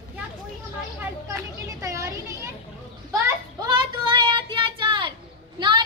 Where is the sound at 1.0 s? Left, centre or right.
Centre.